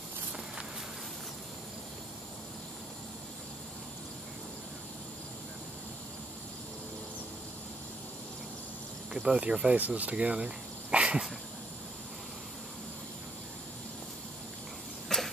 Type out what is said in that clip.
Get both your faces together.